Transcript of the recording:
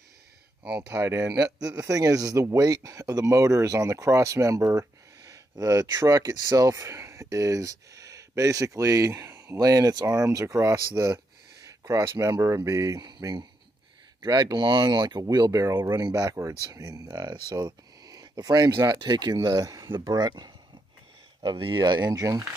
All tied in. The thing is the weight of the motor is on the crossmember. The truck itself is basically laying its arms across the crossmember and being dragged along like a wheelbarrow running backwards. I mean, so the frame's not taking the brunt of the engine.